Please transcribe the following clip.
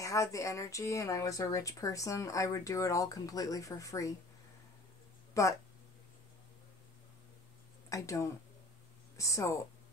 Had the energy and I was a rich person, I would do it all completely for free. But I don't. So